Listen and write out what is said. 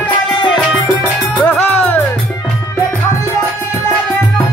(no speech)